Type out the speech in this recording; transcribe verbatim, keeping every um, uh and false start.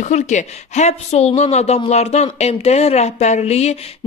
Çıxır ki, həbs olunan adamlardan M T N rəhbərliyi.